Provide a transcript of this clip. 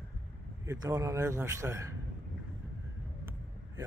I da ona ne zna šta je.